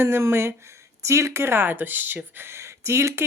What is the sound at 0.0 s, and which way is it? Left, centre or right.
Speech, right.